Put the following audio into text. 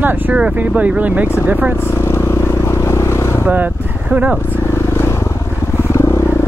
Not sure if anybody really makes a difference, but who knows?